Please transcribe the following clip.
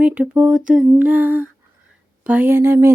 ఎటుపోతున్నా పయనమె.